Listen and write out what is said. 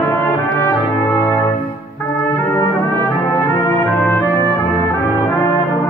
(no speech)